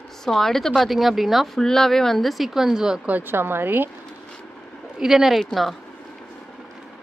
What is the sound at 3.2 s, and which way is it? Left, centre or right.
Speech, right.